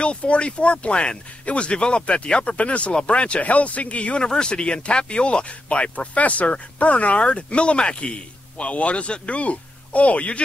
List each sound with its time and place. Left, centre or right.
0.0 s speech: left